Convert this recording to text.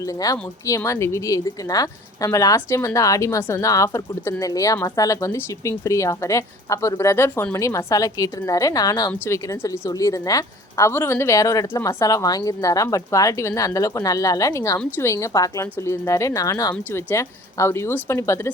சொல்லுங்கள். முக்கியமாக இந்த வீடியோ எதுக்குன்னா, நம்ம லாஸ்ட் டைம் வந்து ஆடி மாதம் வந்து ஆஃபர் கொடுத்துருந்தேன் இல்லையா, மசாலாக்கு வந்து shipping free offer. அப்போ ஒரு பிரதர் ஃபோன் பண்ணி மசாலா கேட்டிருந்தாரு. நானும் அமுச்சு வைக்கிறேன்னு சொல்லியிருந்தேன். அவர் வந்து வேற ஒரு இடத்துல மசாலா வாங்கியிருந்தாராம். பட் குவாலிட்டி வந்து அந்தளவுக்கு நல்லா இல்லை, நீங்கள் அமுச்சு வைங்க பார்க்கலான்னு சொல்லியிருந்தாரு. நானும் அமுச்சு வச்சேன். அவர் யூஸ் பண்ணி பார்த்துட்டு.